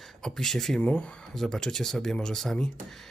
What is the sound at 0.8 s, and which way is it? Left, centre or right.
Speech, left.